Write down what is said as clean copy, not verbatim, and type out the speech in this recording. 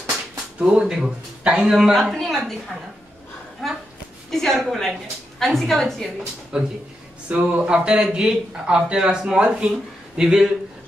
तो देखो टाइम लंबा है। अपनी मत दिखाना, हाँ किसी और को बुलाएंगे। अंशिका बची अभी। Okay, so after a small thing we will.